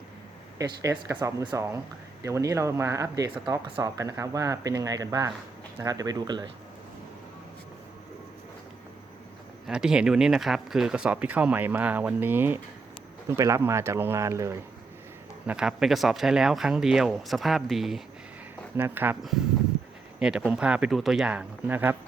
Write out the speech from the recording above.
HS กระสอบมือสองเดี๋ยววันนี้เรามาอัปเดตสต็อกกระสอบกันนะครับ ว่าเป็นยังไงกันบ้างนะครับ เดี๋ยวไปดูกันเลย ที่เห็นอยู่นี่นะครับ คือกระสอบที่เข้าใหม่มาวันนี้ เพิ่งไปรับมาจากโรงงานเลย นะครับ เป็นกระสอบใช้แล้วครั้งเดียวสภาพดี นะครับ เนี่ยเดี๋ยวผมพาไปดูตัวอย่างนะครับ